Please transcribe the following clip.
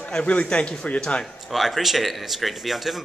I really thank you for your time. Well, I appreciate it, and it's great to be on Tiffin.